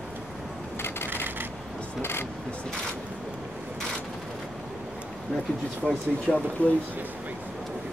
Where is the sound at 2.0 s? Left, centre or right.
Left.